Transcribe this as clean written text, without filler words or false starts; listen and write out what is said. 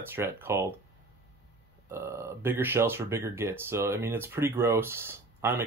Strat called Bigger Shells for Bigger Gitz. So, I mean, it's pretty gross. I'm